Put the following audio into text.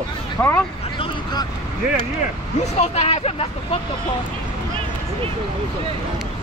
Huh? I know you got. Yeah. You supposed to have him. That's the fucked up part.